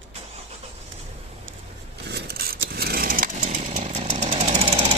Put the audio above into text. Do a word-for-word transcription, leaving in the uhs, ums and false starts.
(no speech)